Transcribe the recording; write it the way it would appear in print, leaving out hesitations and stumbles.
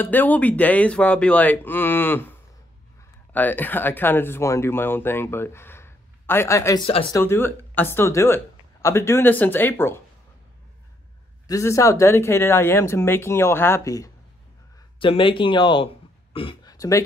There will be days where I'll be like, I kind of just want to do my own thing, but I still do it. I still do it. I've been doing this since April. This is how dedicated I am to making y'all happy. To making y'all